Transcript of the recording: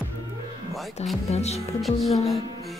Так, дальше продолжаем.